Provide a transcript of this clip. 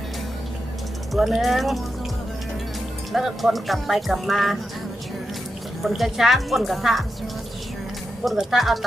ตัวหนึ่ง แล้วก็คนกลับไปกลับมา คนช้าๆก้นกระทะ ก้นกระทะเอา